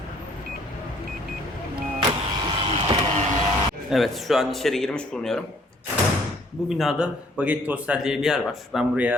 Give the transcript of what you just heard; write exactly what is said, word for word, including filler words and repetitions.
Evet, şu an içeri girmiş bulunuyorum. Bu binada Baguette Hostel diye bir yer var. Ben buraya